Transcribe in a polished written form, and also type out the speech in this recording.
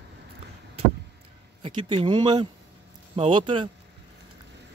Aqui tem uma outra.